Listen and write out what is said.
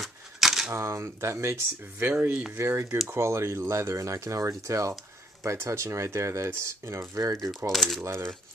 That makes very, very good quality leather, and I can already tell by touching right there that it's, you know, very good quality leather.